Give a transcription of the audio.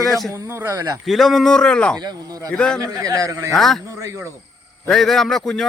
300 രൂപ വില. കിലോ 300 രൂപ ഉള്ളോ? കിലോ 300 രൂപ. ഇത് 400 രൂപയ്ക്ക് എല്ലാവരും കൂടെ. ആ? 300 രൂപയ്ക്ക് കൊടുക്കും. ഇത് നമ്മുടെ കുഞ്ഞോ.